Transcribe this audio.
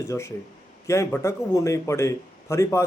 જશે. ક્યાંય ભટકવું નહીં પડે. ફરી.